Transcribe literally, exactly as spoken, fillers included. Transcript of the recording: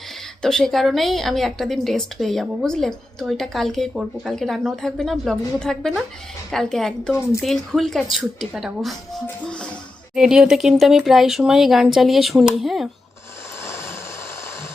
তো সে কারণেই আমি একটা দিন রেস্ট পেয়ে যাবো, বুঝলে তো। ওইটা কালকেই করবো। কালকে রান্নাও থাকবে না, ব্লগিংও থাকবে না, কালকে একদম দিল খুলকার ছুট্টি কাটাবো। রেডিওতে কিন্তু আমি প্রায় সময়ই গান চালিয়ে শুনি, হ্যাঁ।